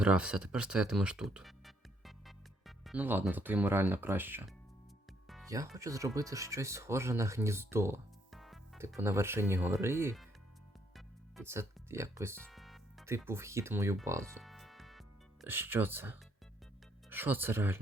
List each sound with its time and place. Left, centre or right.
0.0 s speech: centre
10.9 s music: centre
12.4 s speech: centre
14.3 s music: centre
17.1 s speech: centre